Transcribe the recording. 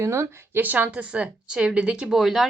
Yaşantısı, çevredeki boylar.